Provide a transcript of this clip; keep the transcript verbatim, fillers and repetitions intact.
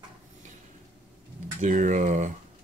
They're uh,